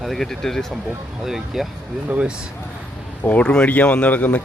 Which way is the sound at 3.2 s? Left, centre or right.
Centre.